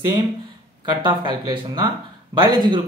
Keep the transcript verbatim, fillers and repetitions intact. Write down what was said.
Same cut off calculation தான். Biology group.